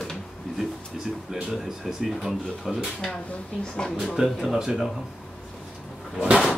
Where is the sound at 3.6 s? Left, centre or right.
Centre.